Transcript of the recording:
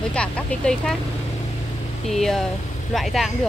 Với cả các cái cây khác thì loại ra cũng được.